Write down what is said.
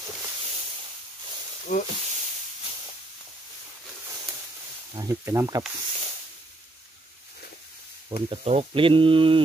หาเห็ดไปนำครับ ฝนก็ตกริน